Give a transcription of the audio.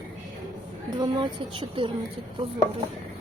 12-14 прозорий.